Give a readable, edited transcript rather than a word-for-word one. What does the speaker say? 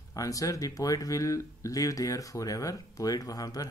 Answer, the poet will live there forever. Poet वहां पर।